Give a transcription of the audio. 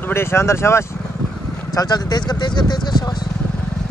बढ़िया, शानदार, शाबाश। चल चल, तेज कर तेज कर तेज कर, शाबाश।